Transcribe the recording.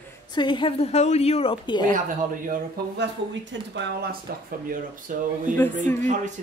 So you have the whole Europe here. We have the whole of Europe. Well, that's what we tend to buy all our stock from Europe. So we're in Paris.